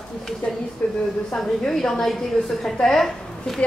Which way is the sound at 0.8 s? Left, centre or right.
Left.